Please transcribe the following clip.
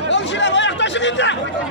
Komşular ayaktaşı gitti.